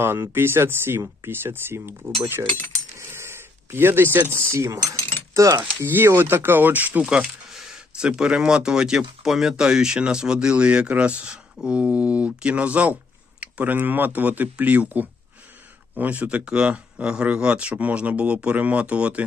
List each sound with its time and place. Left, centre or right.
0.0 s speech: right
3.1 s cutlery: right
5.3 s speech: right
5.8 s speech: right
7.0 s speech: centre